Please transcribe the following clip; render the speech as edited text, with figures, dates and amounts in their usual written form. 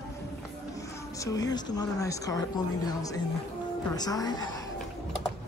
So here's the modernized car at Bloomingdale's in Riverside.